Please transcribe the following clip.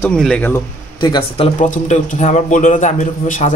তো মিলে গেল, ঠিক আছে। তাহলে প্রথমটা উত্তর। হ্যাঁ, আবার বললো না যে আমি এরকমভাবে সাজাই।